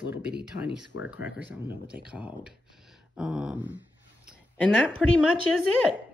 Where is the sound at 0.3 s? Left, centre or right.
Right.